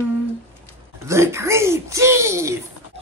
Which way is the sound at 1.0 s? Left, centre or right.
Centre.